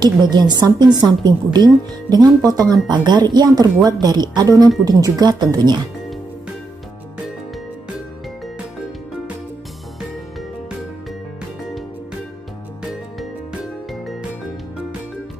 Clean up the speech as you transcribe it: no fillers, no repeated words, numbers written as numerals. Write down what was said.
Bagian samping-samping puding dengan potongan pagar yang terbuat dari adonan puding juga tentunya.